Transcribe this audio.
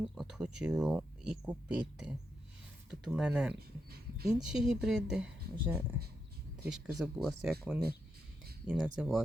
От хочу його і купити. Тут у мене інші гібриди, вже трішки забулася, як вони і називаються.